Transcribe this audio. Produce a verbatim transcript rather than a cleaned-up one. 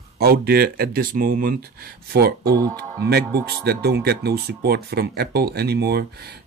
Out there at this moment for old MacBooks that don't get no support from Apple anymore.